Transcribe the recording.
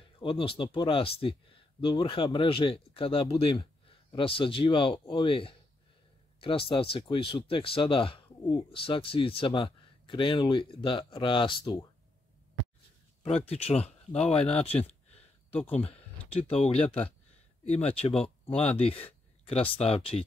Odnosno porasti do vrha mreže kada budem rasađivao ove krastavce koji su tek sada u saksijicama krenuli da rastu. Praktično na ovaj način tokom čitavog ljeta imat ćemo mladih krastavčića.